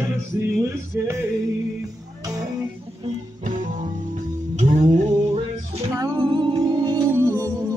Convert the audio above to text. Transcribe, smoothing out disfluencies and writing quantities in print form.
Tennessee whiskey, rolling smooth.